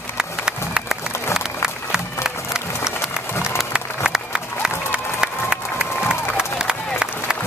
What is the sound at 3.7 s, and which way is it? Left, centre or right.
Crowd, centre.